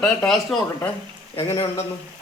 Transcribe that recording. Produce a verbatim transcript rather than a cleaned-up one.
Taste നോക്കട്ടെ എങ്ങനെയുണ്ടെന്ന്.